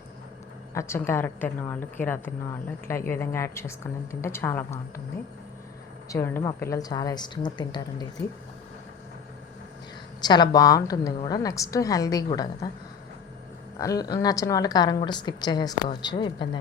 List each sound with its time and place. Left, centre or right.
0.7 s a woman's voice: centre
6.1 s a woman's voice: centre
10.2 s a woman's voice: centre
13.7 s a woman's voice: centre